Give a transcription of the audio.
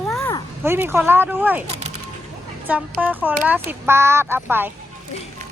เฮ้ย มีโคล่าด้วย จัมเปอร์โคล่า10 บาท เอาไป